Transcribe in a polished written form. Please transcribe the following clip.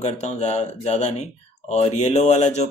करता हूँ, ज़्यादा नहीं। और येलो वाला जो